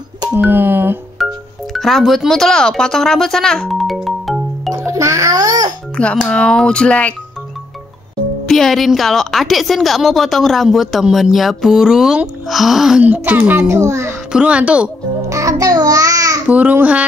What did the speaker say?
Rambutmu tuh loh, potong rambut sana. Mau. Nggak mau, jelek. Biarin kalau adik Sen nggak mau potong rambut, temennya burung hantu. Burung hantu. Burung hantu.